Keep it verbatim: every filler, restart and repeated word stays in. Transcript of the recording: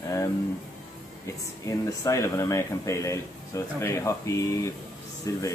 Um, it's in the style of an American Pale Ale, so it's very Okay. hoppy, still very.